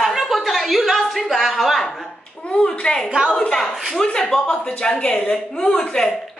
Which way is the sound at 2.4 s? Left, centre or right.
Centre.